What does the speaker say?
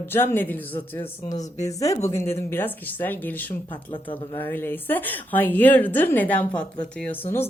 Hocam ne dil uzatıyorsunuz bize? Bugün dedim biraz kişisel gelişim patlatalım öyleyse. Hayırdır, neden patlatıyorsunuz?